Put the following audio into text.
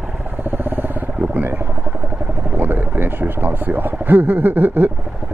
よくね、ここで練習したんですよ。